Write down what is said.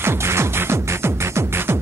(no speech)